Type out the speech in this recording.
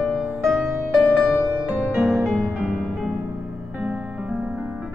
(no speech)